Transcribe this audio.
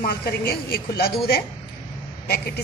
इस्तेमाल करेंगे। ये खुला दूध है, पैकेट।